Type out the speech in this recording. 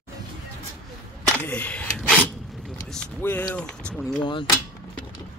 Okay, this wheel, 21.